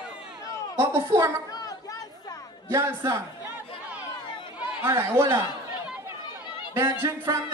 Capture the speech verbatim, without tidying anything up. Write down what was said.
But before my girl song. All right, hold on. May I drink from